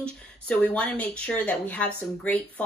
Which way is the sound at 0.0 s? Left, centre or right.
Centre.